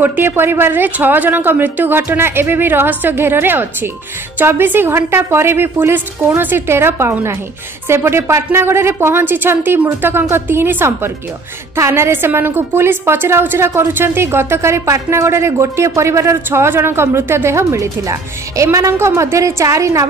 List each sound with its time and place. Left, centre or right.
0.0 s a woman's voice: right
16.4 s a woman's voice: right